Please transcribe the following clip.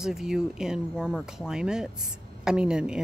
Of you in warmer climates, I mean